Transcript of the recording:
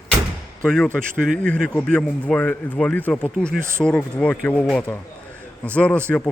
Toyota 4Y об'ємом 2,2 літра, потужність 42 кВт. Зараз я